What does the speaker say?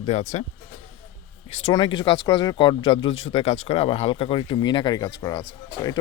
আছে। স্টোনে কিছু কাজ করা আছে, কট জারদৌসি সুতায় কাজ করা, আবার হালকা করে একটু মিনাকারি কাজ করা আছে। তো এটা।